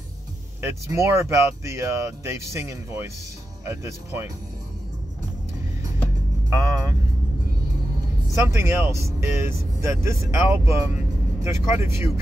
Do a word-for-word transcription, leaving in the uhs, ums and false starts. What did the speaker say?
It's more about the uh, Dave singing voice at this point. Um, something else is that this album, there's quite a few.